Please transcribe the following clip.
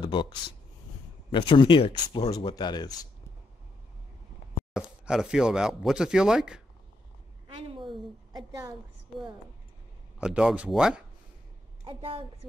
The books. After Mia explores what that is. How to feel about. What's it feel like? Animals, a dog's world. A dog's what? A dog's.